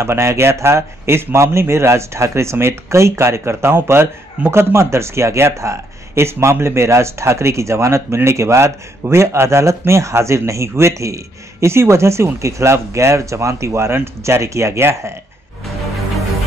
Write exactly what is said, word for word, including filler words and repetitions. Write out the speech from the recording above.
बनाया गया था। इस मामले में राज ठाकरे समेत कई कार्यकर्ताओं पर मुकदमा दर्ज किया गया था। इस मामले में राज ठाकरे की जमानत मिलने के बाद वे अदालत में हाजिर नहीं हुए थे। इसी वजह से उनके खिलाफ गैर जमानती वारंट जारी किया गया है।